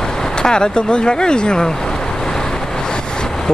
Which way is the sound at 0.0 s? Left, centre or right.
Centre.